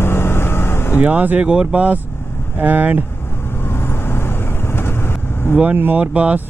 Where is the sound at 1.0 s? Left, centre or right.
Right.